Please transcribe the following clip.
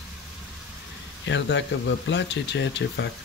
Iar dacă vă place ceea ce fac,